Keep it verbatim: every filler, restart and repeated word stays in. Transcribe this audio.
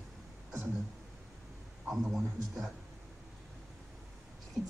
Isn't it? I'm the one who's dead. You can.